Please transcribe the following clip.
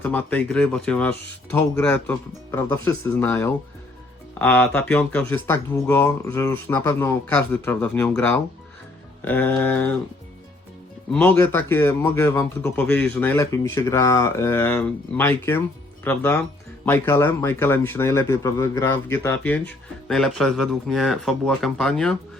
Temat tej gry, ponieważ tą grę to, prawda, wszyscy znają, a ta piątka już jest tak długo, że już na pewno każdy, prawda, w nią grał. Mogę wam tylko powiedzieć, że najlepiej mi się gra Mike'iem, prawda? Michaelem mi się najlepiej, prawda, gra w GTA 5. Najlepsza jest według mnie fabuła, kampania.